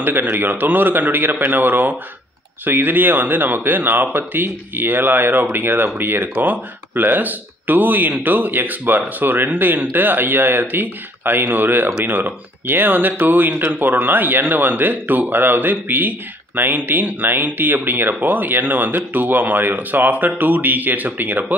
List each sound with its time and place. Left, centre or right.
0.0 s speech: right